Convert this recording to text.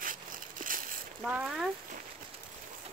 Ma?